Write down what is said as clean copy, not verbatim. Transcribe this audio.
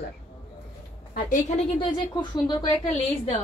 আর এইখানে কিন্তু এই যে খুব সুন্দর করে একটা লেস দেওয়া।